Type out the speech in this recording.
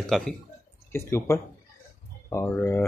काफ़ी इसके ऊपर। और।